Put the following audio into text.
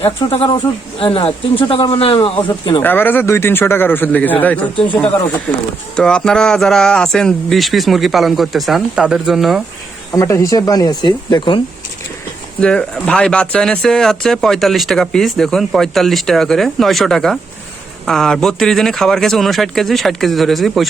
100 টাকার ওষুধ না, 300 টাকার মানে ওষুধ কেনা। এভারেজে 200-300 টাকার ওষুধ লেগেছে, তাই তো? 200-300 টাকার ওষুধ কেনা পড়ছে। তো আপনারা যারা আছেন 20 পিস মুরগি পালন করতে চান, তাদের জন্য আমি একটা হিসেব বানিয়েছি। দেখুন যে ভাই বাচ্চা এনেছে হচ্ছে 45 টাকা পিস, দেখুন 45 টাকা করে 900 টাকা। আর 32 দিনে খাবার খেয়েছে 59 কেজি, 60 কেজি ধরেছি।